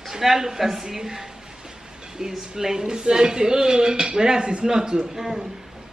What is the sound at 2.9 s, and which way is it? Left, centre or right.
Speech, right.